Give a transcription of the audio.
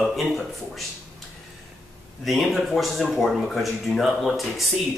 Of input force. The input force is important because you do not want to exceed